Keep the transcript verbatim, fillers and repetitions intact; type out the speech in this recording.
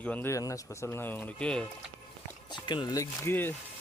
இன்னைக்கு வந்து என்ன ஸ்பெஷல்னா இவங்களுக்கு சிக்கன் லெக்கு.